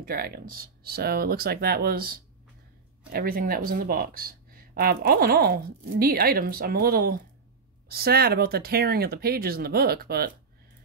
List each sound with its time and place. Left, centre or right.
0.0 s speech: right